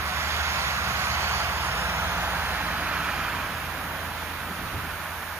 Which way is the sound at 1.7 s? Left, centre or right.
Right.